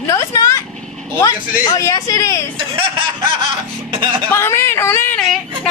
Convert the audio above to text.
No, it's not. Oh, yes it is. Oh, yes it is.